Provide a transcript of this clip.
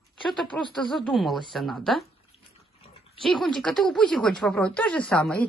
Что-то просто задумалась она, да? Джейхунчик, а ты у Пуси хочешь попробовать? То же самое.